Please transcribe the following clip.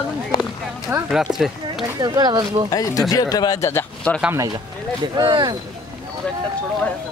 রাত্রে। যা, তোর কাম নাই, যা।